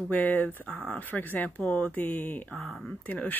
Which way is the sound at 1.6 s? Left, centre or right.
Centre.